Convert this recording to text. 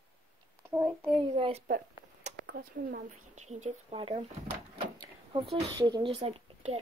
Right there, you guys, but go ask my mom if we can change its water. Hopefully she can just like get